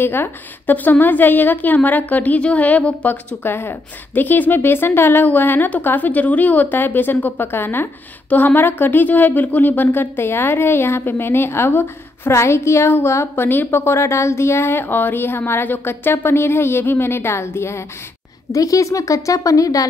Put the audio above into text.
तब समझ जाइएगा कि हमारा कढ़ी जो है वो पक चुका है। देखिए इसमें बेसन डाला हुआ है ना, तो काफ़ी ज़रूरी होता है बेसन को पकाना। तो हमारा कढ़ी जो है बिल्कुल ही बनकर तैयार है। यहाँ पे मैंने अब फ्राई किया हुआ पनीर पकौड़ा डाल दिया है और ये हमारा जो कच्चा पनीर है ये भी मैंने डाल दिया है। देखिए इसमें कच्चा पनीर डाल।